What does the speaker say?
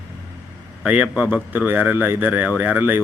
ಅಯ್ಯಪ್ಪ ಭಕ್ತರು ಯಾರೆಲ್ಲ ಇದ್ದಾರೆ, ಅವ್ರು ಯಾರೆಲ್ಲ.